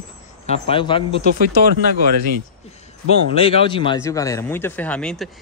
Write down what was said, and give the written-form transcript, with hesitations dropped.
Rapaz, o Wagner botou foi torando agora, gente. Bom, legal demais, viu, galera? Muita ferramenta.